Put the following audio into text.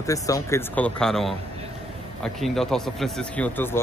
Proteção que eles colocaram, ó, aqui em Downtown São Francisco e em outras lojas.